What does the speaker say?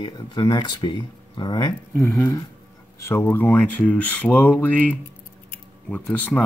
The Nexbie, all right? Mm-hmm. So we're going to slowly, with this